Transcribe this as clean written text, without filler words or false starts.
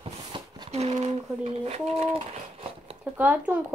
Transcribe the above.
그리고 제가 좀.